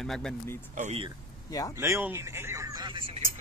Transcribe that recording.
Maar ik ben het niet. Oh, hier. Ja? Leon.